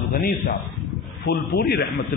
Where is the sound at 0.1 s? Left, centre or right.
Left.